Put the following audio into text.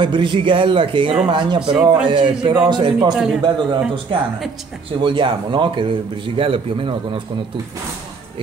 Brisighella che in Romagna, però è il posto più bello della Toscana, se vogliamo, no? Che Brisighella più o meno la conoscono tutti.